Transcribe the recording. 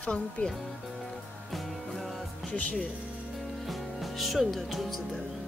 方便，就是顺着珠子的。